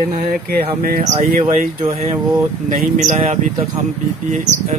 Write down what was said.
कहना है कि हमें IAY जो है वो नहीं मिला है अभी तक। हम BPL।